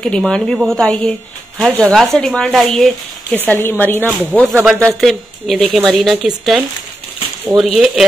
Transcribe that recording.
की डिमांड भी बहुत आई है, हर जगह से डिमांड आई है कि सलीम मरीना बहुत ज़बरदस्त है। ये देखिए मरीना की स्टेम और ये।